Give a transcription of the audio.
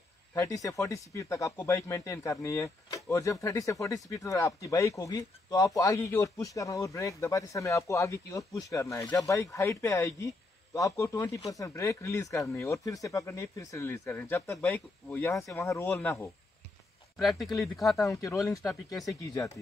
30 से 40 स्पीड तक आपको बाइक मेंटेन करनी है। और जब 30 से 40 स्पीड पर आपकी बाइक होगी तो आपको आगे की ओर पुश करना है और ब्रेक दबाते समय आपको आगे की ओर पुश करना है। जब बाइक हाइट पे आएगी तो आपको 20% ब्रेक रिलीज करनी है और फिर से पकड़नी है, फिर से रिलीज करनी है, जब तक बाइक यहाँ से वहाँ रोल ना हो। प्रैक्टिकली दिखाता हूँ कि रोलिंग स्टॉपिंग कैसे की जाती है।